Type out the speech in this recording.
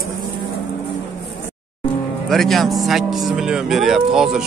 Bir kam 8 million beryapti hozir.